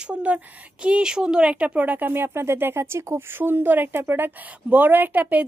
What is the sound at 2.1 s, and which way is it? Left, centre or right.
A woman's voice, right.